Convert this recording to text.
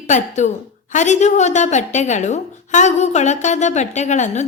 20. ಹರಿದು ಹೋದ ಬಟ್ಟೆಗಳು ಹಾಗೂ ಕೊಳಕಾದ ಬಟ್ಟೆಗಳನ್ನು.